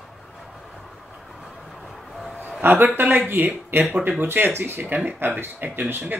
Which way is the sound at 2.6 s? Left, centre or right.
Right.